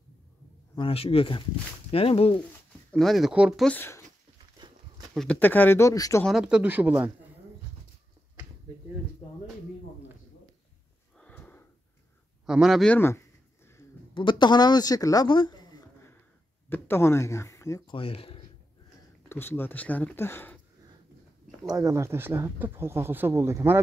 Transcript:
Mana shu uy ekan. Ya'ni bu nima deydi? Korpus. Xo'sh, bitta koridor, 3 ta xona, bitta dushi bilan. Bitta yana bitta xona, mehmonxonasi bor. Ha, mana bu yermi? Bu bitta xonamiz shekilli, bu. Bitta xona ekan. Yo'q, qoyil. To'sinlar tashlanibdi. Lagalar tashlanibdi, pol qoqilsa bo'ldi ekan. Mana.